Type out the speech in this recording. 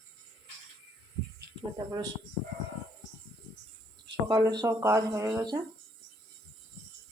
তারপরে সকালের সব কাজ হয়ে গেছে।